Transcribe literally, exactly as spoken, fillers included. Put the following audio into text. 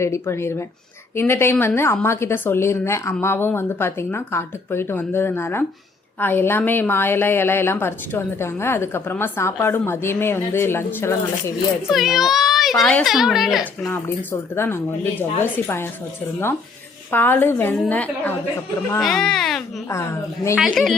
Ready பண்ணிடுவேன். இந்த time வந்து அம்மா கிட்ட சொல்லியிருந்தேன். அம்மாவும் வந்து பார்த்திங்கன்னா காட்டுக்கு போயிட்டு வந்ததுனால எல்லாமே மா இலை இலை எல்லாம் பறிச்சுட்டு வந்துட்டாங்க. அதுக்கப்புறமா சாப்பாடும் மதியமே வந்து லஞ்ச் எல்லாம் நல்லா ஹெவியாக வச்சுருந்தாங்க. பாயாசம் வந்து வச்சுக்கலாம் அப்படின்னு சொல்லிட்டு தான் நாங்கள் வந்து ஜவ்வரிசி பாயாசம் வச்சுருந்தோம். பால், வெண்ணெய், அதுக்கப்புறமா நெய். இது.